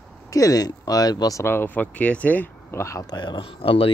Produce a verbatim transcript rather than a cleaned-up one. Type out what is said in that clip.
كلين هاي البصرة وفكيته راح اطيره. الله.